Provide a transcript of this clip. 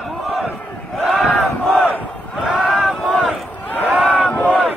Домой! Домой! Домой!